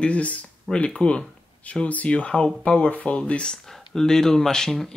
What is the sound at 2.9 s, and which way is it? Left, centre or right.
Speech, left.